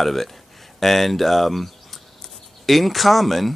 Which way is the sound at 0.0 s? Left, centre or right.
Centre.